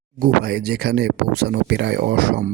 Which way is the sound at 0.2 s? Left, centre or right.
Right.